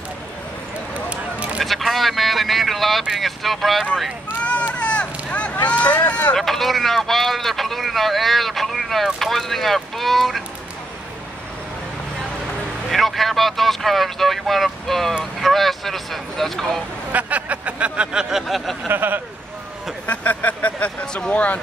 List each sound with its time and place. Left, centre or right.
1.1 s a sound: centre
1.6 s speech: centre
4.4 s a sound: left
5.6 s vehicle: left
6.3 s speech: centre
12.9 s speech: centre
17.1 s speech: right
18.3 s speech: centre
18.9 s speech: right
20.1 s speech: left